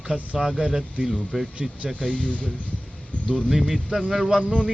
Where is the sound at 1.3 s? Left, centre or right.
Centre.